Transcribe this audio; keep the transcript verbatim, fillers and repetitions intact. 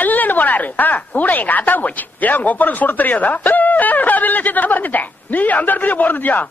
அல்லன்னு போனாரு. கூட எங்க ஆத்தா போச்சு. ஏன் கொப்பனுக்கு சுட தெரியாதா? அது இல்ல சித்தப்பா, பிறந்துட்டேன். நீ அந்த இடத்துலயே பிறந்துட்டியா?